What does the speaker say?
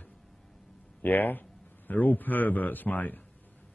Yeah? They're all perverts, mate.